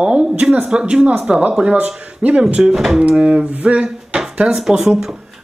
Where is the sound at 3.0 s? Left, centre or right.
Right.